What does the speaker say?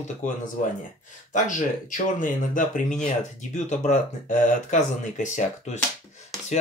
Такое название. Также черные иногда применяют дебют обратный, отказанный косяк, то есть